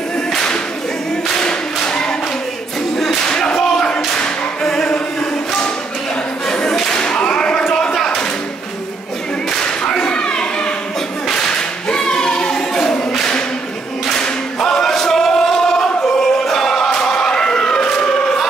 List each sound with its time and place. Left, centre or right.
1.8 s clapping: left
3.2 s a sound: left
4.7 s music: centre
6.5 s whip: centre
7.9 s a sound: centre
9.5 s whip: centre
11.2 s whip: centre
11.5 s clapping: left
14.1 s singing: centre
16.2 s choir: centre
17.0 s a sound: centre